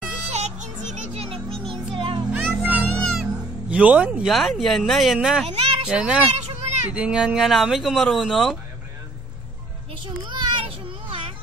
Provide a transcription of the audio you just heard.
Check-in sila dyan, nagpininsula. Yun, yan na, yan na. Yan na, Yan na. Titingnan nga namin kung marunong. Resume mo ah, resume mo ah.